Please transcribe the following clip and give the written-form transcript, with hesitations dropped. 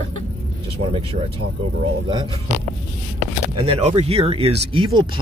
Just want to make sure I talk over all of that. And then over here is Evil.